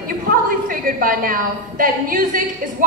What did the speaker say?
You probably figured by now that music is one.